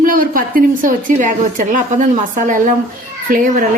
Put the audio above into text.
ஒரு 10 நிமிஷம் வச்சு வேக வச்சிடலாம். அப்போ தான் அந்த மசாலா எல்லாம் ஃப்ளேவர் எல்லாம்.